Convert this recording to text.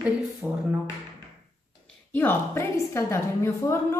Per il forno. Io ho preriscaldato il mio forno.